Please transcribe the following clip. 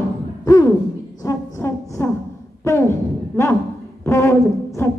2, 차차차, 빼, 나, 포즈, 차.